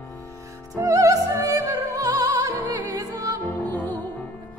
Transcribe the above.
Tu suivras les amours.